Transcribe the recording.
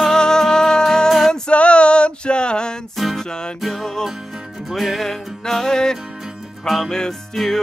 Sunshine, sunshine, go. When I promised you.